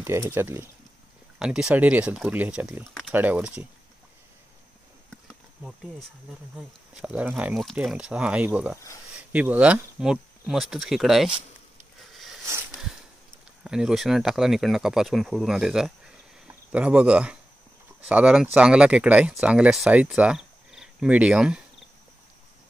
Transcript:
ती आहे ह्याच्यातली आणि ती सडेरी असेल कुर्ली ह्याच्यातली सड्यावरची. मोठी आहे साधारण आहे. साधारण आहे, मोठी आहे म्हणजे. हां, ही बघा, ही बघा, मस्तच खेकडा आहे. आणि रोशनाने टाकला निकडनं कपाचून फोडून त्याचा. तर हा बघा, साधारण चांगला खेकडा आहे, चांगल्या साईजचा, मीडियम.